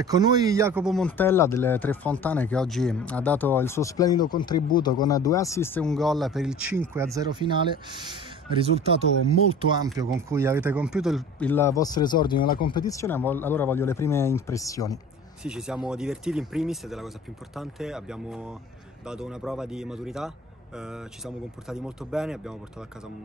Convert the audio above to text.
Con noi Jacopo Montella delle Tre Fontane, che oggi ha dato il suo splendido contributo con due assist e un gol per il 5-0 finale. Risultato molto ampio con cui avete compiuto il vostro esordio nella competizione. Allora voglio le prime impressioni. Sì, ci siamo divertiti in primis, ed è la cosa più importante. Abbiamo dato una prova di maturità, ci siamo comportati molto bene, abbiamo portato a casa un